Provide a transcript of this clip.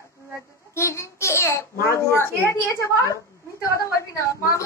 মা দিয়েছে। কে দিয়েছে বল? মিথ্যে কথা বলবি না। মা।